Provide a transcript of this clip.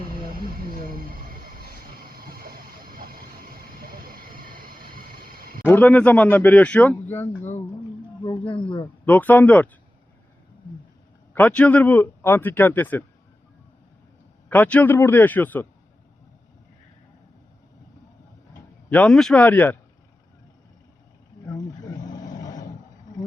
Burada ne zamandan beri yaşıyorsun? 94. 94. Kaç yıldır bu antik kenttesin? Kaç yıldır burada yaşıyorsun? Yanmış mı her yer? Yanlış.